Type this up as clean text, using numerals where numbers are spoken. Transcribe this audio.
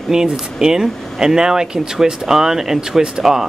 It means it's in, and now I can twist on and twist off.